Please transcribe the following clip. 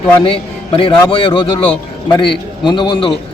మరి రాబోయే రోజుల్లో మరి ముందు ముందు.